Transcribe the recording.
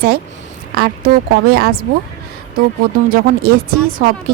চাই। আর তো কবে আসবো, তো প্রথম যখন এসছি সব।